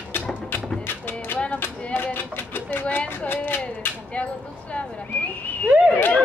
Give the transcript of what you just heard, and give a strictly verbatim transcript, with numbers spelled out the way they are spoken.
Este, bueno, pues yo ya había dicho que soy Gwen, soy de, de Santiago Tuxtla, Veracruz.